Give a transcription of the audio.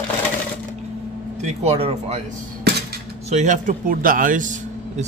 3/4 of ice. So you have to put the ice.